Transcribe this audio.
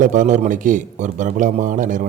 11 மணிக்கு ஒரு பிரபலமான நிறுவனம்.